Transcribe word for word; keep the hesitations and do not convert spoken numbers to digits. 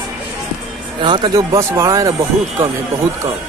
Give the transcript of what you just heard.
यहाँ का जो बस भाड़ा है ना बहुत कम है, बहुत कम।